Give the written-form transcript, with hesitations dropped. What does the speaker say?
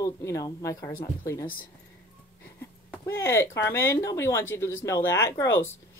You know, my car's not the cleanest. Quit, Carmen. Nobody wants you to smell that. Gross.